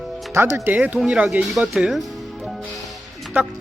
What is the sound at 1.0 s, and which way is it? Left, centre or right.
Speech, centre.